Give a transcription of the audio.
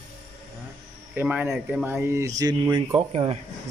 Đó. Cây mai này cây mai zin nguyên cốt nha.